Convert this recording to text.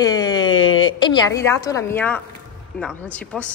E mi ha ridato la mia... No, non ci posso.